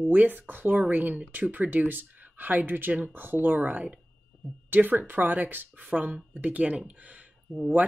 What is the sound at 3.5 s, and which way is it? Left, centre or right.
Speech, right.